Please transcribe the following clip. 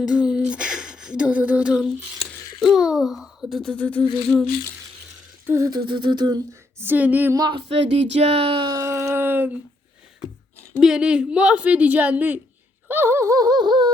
Dun, du du du dun. Oh, du du du du du dun. Du du du du du dun. Seni mahvedeceğim. Beni mahvedeceksin mi? Ha ha ha ha ha.